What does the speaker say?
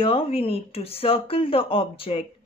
Here we need to circle the object.